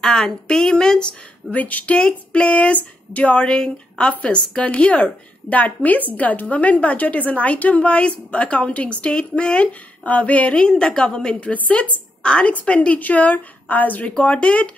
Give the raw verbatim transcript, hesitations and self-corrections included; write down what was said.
and payments which takes place during a fiscal year. That means government budget is an item-wise accounting statement uh, wherein the government receipts and expenditure as recorded.